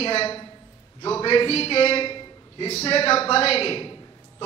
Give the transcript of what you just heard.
है जो बेटी के हिस्से जब बनेंगे।